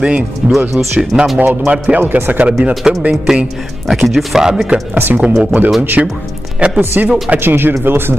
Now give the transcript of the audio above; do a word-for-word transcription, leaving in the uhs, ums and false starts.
Além do ajuste na mola do martelo, que essa carabina também tem aqui de fábrica, assim como o modelo antigo. É possível atingir velocidade